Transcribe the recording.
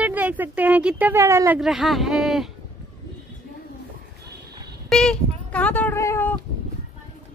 देख सकते हैं कितना प्यारा लग रहा है। कहाँ दौड़ रहे हो?